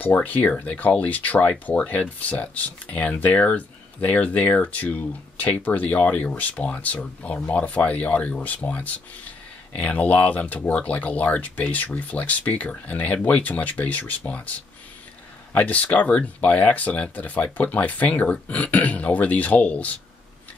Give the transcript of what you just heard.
Port here. They call these triport headsets, and they are there to taper the audio response or modify the audio response and allow them to work like a large bass reflex speaker. And they had way too much bass response. I discovered by accident that if I put my finger over these holes,